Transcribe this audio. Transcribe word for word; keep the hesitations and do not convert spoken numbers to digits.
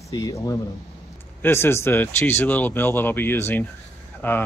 the aluminum. This is the cheesy little mill that I'll be using. Uh,